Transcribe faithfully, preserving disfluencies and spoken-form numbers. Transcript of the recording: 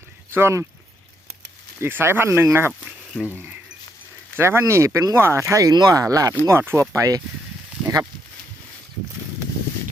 ส่วน อีกสายพันธุ์หนึ่งนะครับ นี่ สายพันธุ์นี้เป็นงัวไทยงัวลาดงัวทั่วไป นะครับ